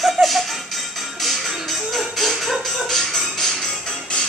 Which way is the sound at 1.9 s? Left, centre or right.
Centre.